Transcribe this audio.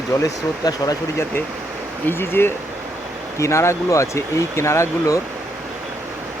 জলের স্রোতটা সরাসরি যাতে এই যে যে কিনারাগুলো আছে, এই কিনারাগুলোর।